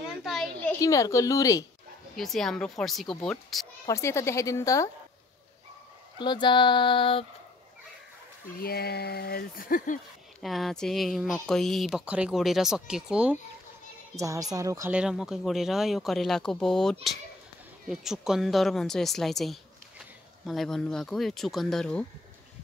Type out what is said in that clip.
तिमीहरूको लुरे। यो चाहिँ हाम्रो फर्सीको बोट। फर्सी यता देखाइदिनु त, क्लोजअप। यस, यहाँ चाहिँ मकै भर्खरै गोडेर सकिएको, झारसार उखालेर मकै गोडेर। यो करेलाको बोट, यो चुकन्दर भन्छ यसलाई चाहिँ, मलाई भन्नुभएको यो चुकन्दर हो।